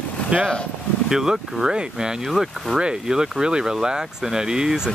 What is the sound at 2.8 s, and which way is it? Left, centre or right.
Speech, centre.